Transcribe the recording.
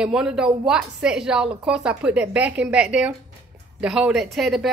And one of those watch sets, y'all, of course, I put that back in back there to hold that teddy bear.